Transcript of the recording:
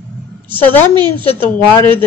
So that means that the water